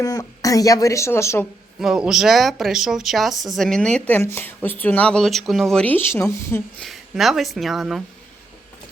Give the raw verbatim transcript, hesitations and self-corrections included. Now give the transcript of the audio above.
Я вирішила, що вже прийшов час замінити ось цю наволочку новорічну на весняну.